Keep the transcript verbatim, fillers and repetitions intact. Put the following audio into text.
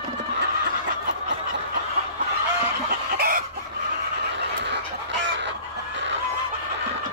(no speech)